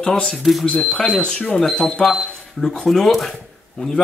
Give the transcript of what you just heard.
C'est dès que vous êtes prêts, bien sûr, on n'attend pas le chrono. On y va.